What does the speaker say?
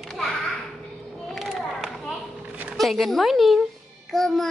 Say good morning. Good morning.